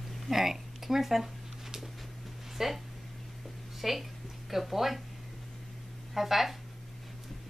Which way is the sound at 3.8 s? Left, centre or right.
Centre.